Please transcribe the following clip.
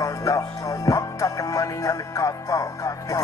Closed off. I'm talking money on the car phone.